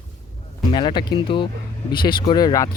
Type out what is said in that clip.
মেলাটা কিন্তু বিশেষ করে রাত্রে।